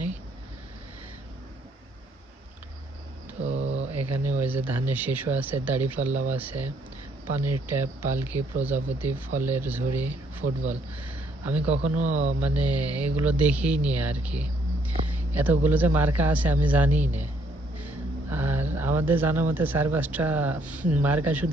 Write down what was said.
তো এখানে ওই যে ধানের শীষও আছে, দাড়িপাল্লাও আছে, পানির ট্যাপ, পালকি, প্রজাপতি, ফলের ঝুড়ি, ফুটবল। আমি কখনো মানে এগুলো দেখিই নি আর কি। এতগুলো যে মার্কা আছে আমি জানিই না। আর আমাদের জানা মতে 4-5টা মার্কা শুধু।